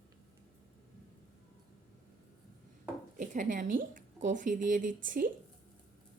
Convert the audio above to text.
এখানে আমি কফি দিয়ে দিচ্ছি।